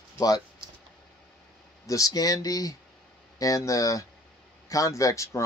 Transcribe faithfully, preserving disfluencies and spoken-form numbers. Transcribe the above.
But the Scandi and the convex grind.